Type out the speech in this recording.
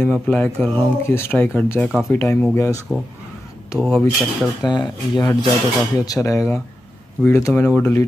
मैं अप्लाई कर रहा हूँ कि स्ट्राइक हट जाए, काफ़ी टाइम हो गया इसको, तो अभी चेक करते हैं, ये हट जाए तो काफ़ी अच्छा रहेगा। वीडियो तो मैंने वो डिलीट।